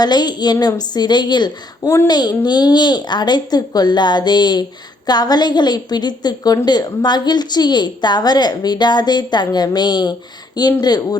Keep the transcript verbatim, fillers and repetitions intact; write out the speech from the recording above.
கவலை எனும் சிறையில் உன்னை நீயே அடைத்து கொள்ளாதே. கவலைகளை பிடித்து கொண்டு மகிழ்ச்சியை தவற விடாதே தங்கமே. இன்று.